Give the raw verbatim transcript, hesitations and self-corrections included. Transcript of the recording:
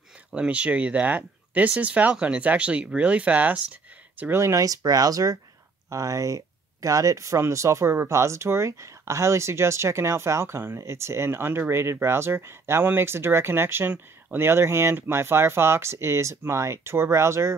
Let me show you that. This is Falkon. It's actually really fast. It's a really nice browser. I got it from the software repository. I highly suggest checking out Falkon. It's an underrated browser. That one makes a direct connection. On the other hand, my Firefox is my Tor browser.